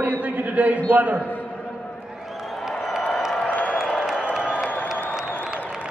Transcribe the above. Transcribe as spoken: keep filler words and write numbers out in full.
What do you think of today's weather?